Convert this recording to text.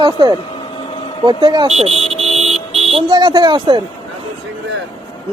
আসছেন? কোথেকে আসছেন? কোন জায়গা থেকে আসছেন?